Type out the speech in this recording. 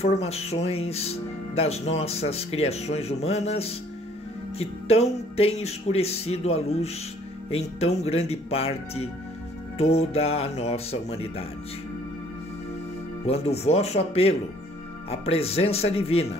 Formações das nossas criações humanas que tão têm escurecido a luz em tão grande parte toda a nossa humanidade. Quando o vosso apelo à presença divina